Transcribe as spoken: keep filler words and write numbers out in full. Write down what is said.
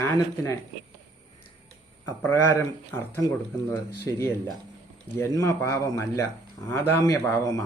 ജ്ഞാനത്തിന് അപ്രകാരം അർത്ഥം കൊടുക്കുന്നത് ശരിയല്ല. ജന്മപാപമല്ല, ആദാമ്യ പാപമാണ്.